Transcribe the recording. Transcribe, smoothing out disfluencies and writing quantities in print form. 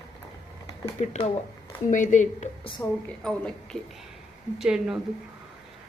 ಉಪ್ಪಿಟ್ಟು ರವೆ, ಮೈದೆ ಹಿಟ್ಟು, ಸೌಗೆ, ಅವಲಕ್ಕಿ, ಹುಣಸೆಹಣ್ಣು.